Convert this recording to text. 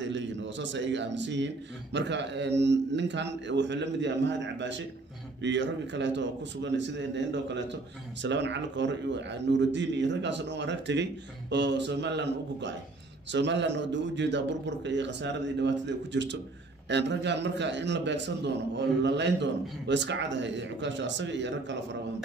Leeyihiin oo saas ay iyaga aaminsan yihiin. Marka ninkan wuxuu la mid yahay Mahad Cabaashe iyo ragga kaleeto oo ku sugan sida Indho kaleeto, Salaaman Cali Koore iyo Nuurudiin iyo raggaas oo dhan waa rag tegey oo Somaliland u gogo-ay. Somaliland oo dee ujeedaa burburka iyo khasaarada iyo dhibaatada ay ku jirto. Raggan marka in la beegsan doono oo la leyn doono waa iska cadahay, Cukaasho, asaga iyo rag kale fara badan.